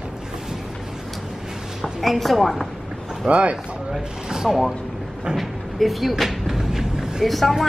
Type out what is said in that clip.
And so on. Right. So on. If someone